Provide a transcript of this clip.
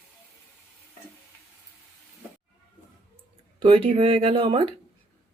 তৈরি হয়ে গেল আমার।